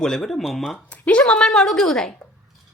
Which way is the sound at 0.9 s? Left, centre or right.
Left.